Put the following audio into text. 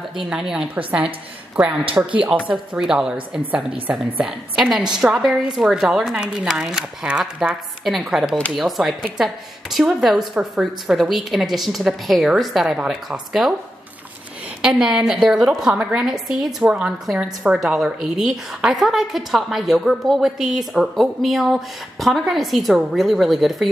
The 99% ground turkey, also $3.77. And then strawberries were $1.99 a pack. That's an incredible deal. So I picked up two of those for fruits for the week in addition to the pears that I bought at Costco. And then their little pomegranate seeds were on clearance for $1.80. I thought I could top my yogurt bowl with these or oatmeal. Pomegranate seeds are really, really good for you.